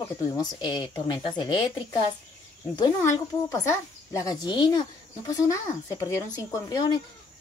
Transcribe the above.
Porque tuvimos tormentas eléctricas. Bueno, algo pudo pasar. La gallina, no pasó nada. Se perdieron 5 embriones.